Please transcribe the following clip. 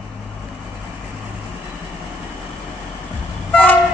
(no speech)